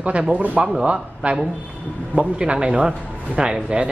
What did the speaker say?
Có thêm 4 nút bấm nữa, đây 4 chức năng này nữa. Như thế này mình sẽ.